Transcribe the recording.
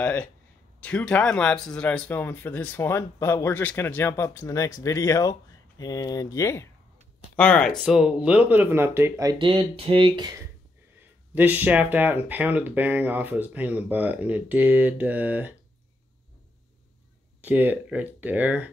Two time lapses that I was filming for this one, but we're just gonna jump up to the next video, and yeah. All right, so a little bit of an update. I did take this shaft out and pounded the bearing off. It was a pain in the butt, and it did get right there.